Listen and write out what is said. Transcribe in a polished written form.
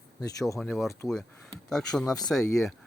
Нічого не вартує. Так що на все є.